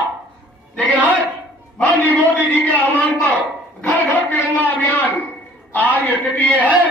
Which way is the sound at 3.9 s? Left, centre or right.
Left.